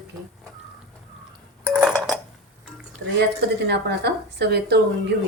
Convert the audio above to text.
तर याच पद्धतीने आपण आता सगळे तळून घेऊया.